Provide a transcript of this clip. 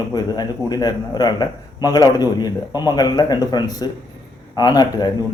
പോയത്. അതിന്റെ കൂടി ഉണ്ടായിരുന്ന ഒരാളുടെ മകൾ അവിടെ ജോലി ചെയ്യുന്നുണ്ട്. അപ്പം മകളുടെ രണ്ട് ഫ്രണ്ട്സ് ആ നാട്ടുകാർ ന്യൂ.